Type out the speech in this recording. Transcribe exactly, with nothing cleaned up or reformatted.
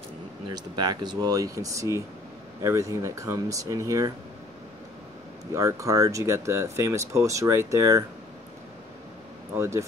And there's the back as well. You can see everything that comes in here. The art cards, you got the famous poster right there. All the different